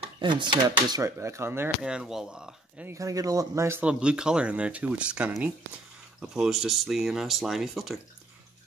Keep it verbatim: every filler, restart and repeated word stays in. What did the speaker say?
And snap this right back on there, and voila. And you kinda get a nice little blue color in there too, which is kinda neat, opposed to seeing a slimy filter.